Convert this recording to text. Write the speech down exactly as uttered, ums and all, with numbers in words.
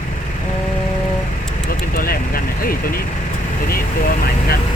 โอ้ รถเป็นตัวแรกเหมือนกันเนี่ยเอ้ยตัวนี้ตัวนี้ตัวใหม่เหมือนกัน